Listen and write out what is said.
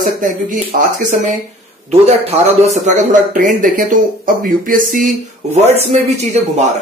सकते हैं, क्योंकि आज के समय 2018-2017 का थोड़ा ट्रेंड देखें तो अब यूपीएससी वर्ड्स में भी चीजें घुमा रहा है।